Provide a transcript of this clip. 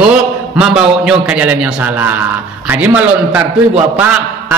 Mambawoknyo ka jalan yang salah. Jadi malontar tu, ibu bapak,